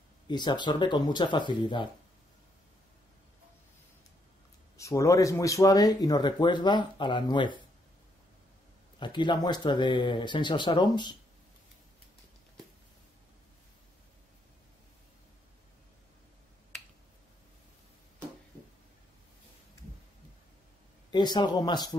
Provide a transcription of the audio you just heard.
Y se absorbe con mucha facilidad. Su olor es muy suave y nos recuerda a la nuez. Aquí la muestra de Essentials Arômes. Es algo más